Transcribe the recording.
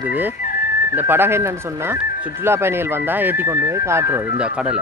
இருக்குது. இந்த படகு என்னன்னு சொன்னால் சுற்றுலா பயணிகள் வந்தால் ஏற்றி கொண்டு போய் காட்டுறது இந்த கடலை.